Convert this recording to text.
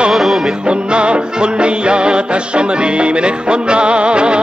ומכונה, חוליית השומרים נכונה.